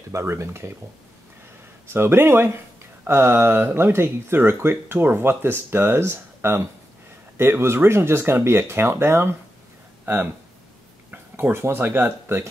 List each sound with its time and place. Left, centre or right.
0.1 s speech: right
1.9 s speech: right
11.1 s a sound: right
11.5 s speech: right